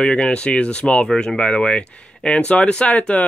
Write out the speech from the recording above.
You're going to see is a small version, by the way. And so I decided to